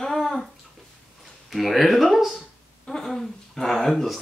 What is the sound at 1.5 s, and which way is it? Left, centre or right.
Speech, centre.